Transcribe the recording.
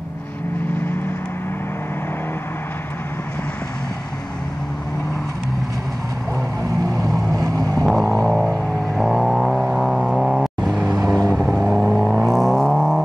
(no speech)